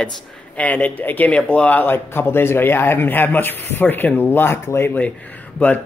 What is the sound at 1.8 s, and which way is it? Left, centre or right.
A man's voice, left.